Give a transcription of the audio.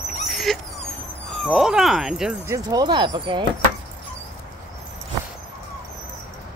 Hold on. Just hold up, okay?